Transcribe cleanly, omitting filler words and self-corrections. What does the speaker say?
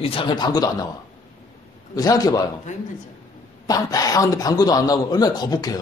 이 참 방구도 안 나와. 생각해봐요. 더 힘들죠. 빵빵 하는데 방구도 안 나오고 얼마나 거북해요.